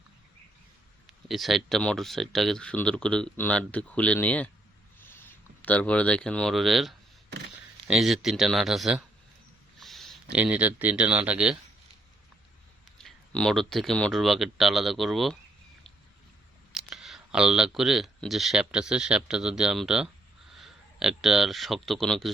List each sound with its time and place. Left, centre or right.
1.3 s speech: centre
7.3 s speech: right
7.9 s speech: centre
13.0 s speech: centre
16.7 s speech: centre